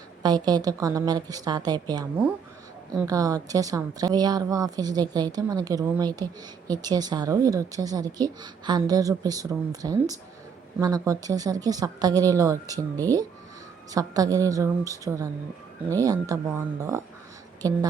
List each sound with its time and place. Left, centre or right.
0.2 s speech: centre
13.9 s speech: centre
17.6 s speech: centre